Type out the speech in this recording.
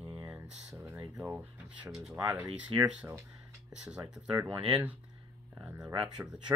And so they go, I'm sure there's a lot of these here, so this is like the third one in on the rapture of the church.